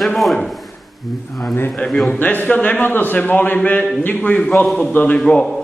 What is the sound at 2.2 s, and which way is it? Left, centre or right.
A man's voice, left.